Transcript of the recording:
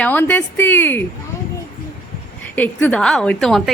কেমন টেস্টি? একটু দাও, ওই তো।